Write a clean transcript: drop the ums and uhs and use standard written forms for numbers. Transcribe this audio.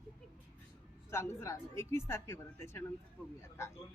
चालूच राहणार 21 तारखेपर्यंत. त्याच्यानंतर बघूया काय.